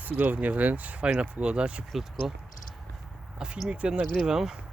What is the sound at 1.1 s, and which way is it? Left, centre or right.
Speech, right.